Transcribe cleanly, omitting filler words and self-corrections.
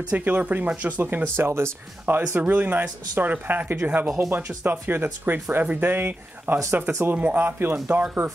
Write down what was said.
Particular, pretty much just looking to sell this. It's a really nice starter package. You have a whole bunch of stuff here that's great for every day, stuff that's a little more opulent, darker.